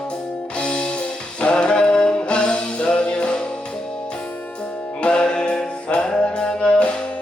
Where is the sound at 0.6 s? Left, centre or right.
Left.